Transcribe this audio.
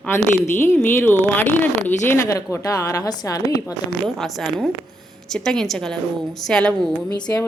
అందింది. మీరు అడిగినటువంటి విజయనగర కోట రహస్యాలు ఈ పత్రంలో రాశాను, చిత్తగించగలరు. సెలవు. మీ సేవ.